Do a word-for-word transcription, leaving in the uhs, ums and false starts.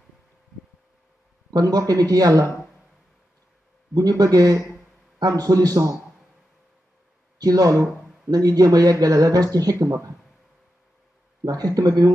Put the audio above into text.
Kon mbokk mi ci Yàlla, bu ñu bëggee am solution ci loolu, nañu jéem a yeggale la des ci xikma ba, ndax xikma bi.